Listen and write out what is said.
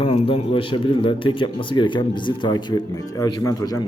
Kanalından ulaşabilirler. Tek yapması gereken bizi takip etmek. Ercüment Hocam.